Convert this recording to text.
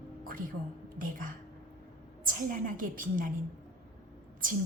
그리고 내가 찬란하게 빛나는.